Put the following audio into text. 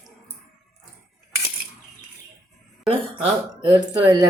ആ എടുത്തതെല്ലാം.